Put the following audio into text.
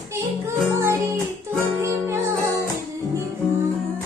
एक बारी तू भी प्यार निभा।